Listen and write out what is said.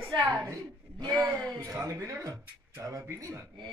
कुछ खाने पीने ना, चाय वाय पीनी?